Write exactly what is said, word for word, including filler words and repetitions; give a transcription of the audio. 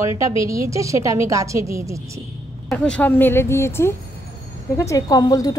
জলটা বেরিয়েছে সেটা আমি গাছে দিয়ে দিচ্ছি। দেখো সব মেলে দিয়েছি, ঠিক আছে? কম্বল দুটো।